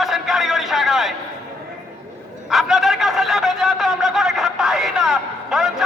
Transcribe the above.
আসেন কারিগরি শাখায়। আপনাদের কাছে ল্যাবে যেহেতু আমরা কোনো কিছু পাই না, বরং।